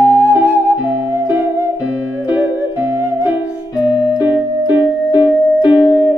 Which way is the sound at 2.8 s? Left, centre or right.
Right.